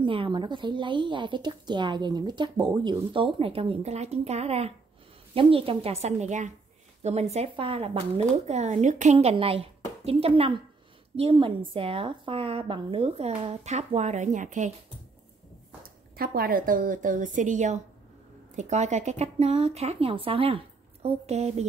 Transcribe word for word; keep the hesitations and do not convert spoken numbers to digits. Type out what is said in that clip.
Nào mà nó có thể lấy ra cái chất trà và những cái chất bổ dưỡng tốt này trong những cái lá trứng cá ra, giống như trong trà xanh này ra. Rồi mình sẽ pha là bằng nước uh, nước Kangen này chín chấm năm, với mình sẽ pha bằng nước uh, tap water ở nhà Kay, tap water từ từ xê đê vô, thì coi coi cái cách nó khác nhau sao ha. Ok, bây giờ.